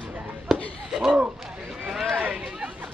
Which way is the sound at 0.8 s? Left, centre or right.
Centre.